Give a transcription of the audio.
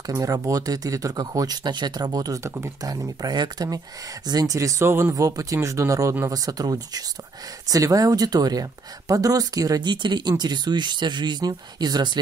Работает или только хочет начать работу с документальными проектами, заинтересован в опыте международного сотрудничества. Целевая аудитория – подростки и родители, интересующиеся жизнью и взрослением.